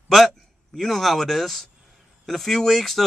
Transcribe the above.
But you know how it is. In a few weeks,